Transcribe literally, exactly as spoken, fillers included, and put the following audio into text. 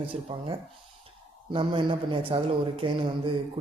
வச்சுருப்பாங்க. நம்ம என்ன பண்ணியாச்சு, அதில் ஒரு கேனு வந்து.